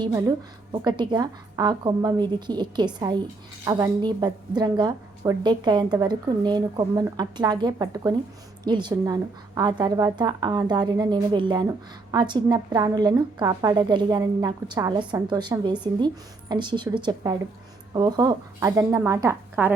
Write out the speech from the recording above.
చీమలు ఒకటిగా ఆ కొమ్మ మీదికి ఎక్కేశాయి. అవన్నీ భద్రంగా ఒడ్డెక్కేంతవరకు నేను కొమ్మను అట్లాగే పట్టుకొని నిల్చున్నాను. ఆ తర్వాత ఆ దారిన నేను వెళ్ళాను. ఆ చిన్న ప్రాణులను కాపాడగలిగానని నాకు చాలా సంతోషం వేసింది అని శిష్యుడు చెప్పాడు. ఓహో, అదన్నమాట కారణం.